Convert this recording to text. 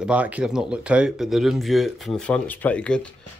The back here I've not looked out, but the room view from the front is pretty good.